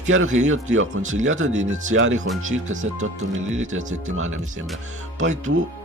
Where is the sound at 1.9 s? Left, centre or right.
Right.